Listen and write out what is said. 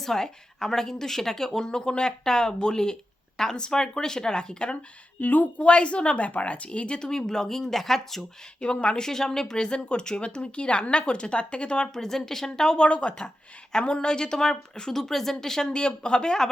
হয়, আমরা কিন্তু সেটাকে অন্য কোনো একটা বলে ট্রান্সফার করে সেটা রাখি। কারণ লুক ওয়াইজও না ব্যাপার আছে। এই যে তুমি ব্লগিং দেখাচ্ছ এবং মানুষের সামনে প্রেজেন্ট করছো, এবার তুমি কি রান্না করছো তার থেকে তোমার প্রেজেন্টেশনটাও বড় কথা। এমন নয় যে তোমার শুধু প্রেজেন্টেশন দিয়ে হবে, আবার।